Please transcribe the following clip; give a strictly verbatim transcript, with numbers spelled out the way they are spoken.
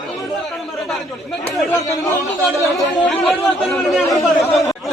ഞങ്ങളോട് വർത്തമാനം.